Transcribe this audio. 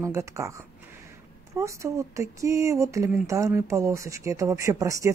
Ноготках. Просто вот такие вот элементарные полосочки. Это вообще простецкий.